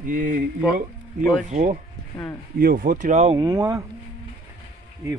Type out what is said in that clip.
E eu vou tirar uma e